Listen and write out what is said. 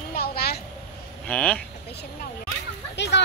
Đâu ta? Hả? Vệ sinh đâu vậy? Cái con.